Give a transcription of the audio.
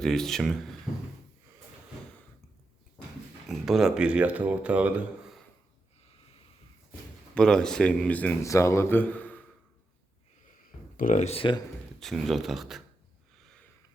Gördüyünüz kimi. Bura bir yataq otağıdır. Bura isə evimizin zalıdır. Bura isə üçüncü otaqdır.